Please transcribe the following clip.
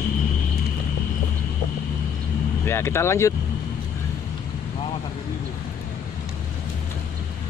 Ya, kita lanjut.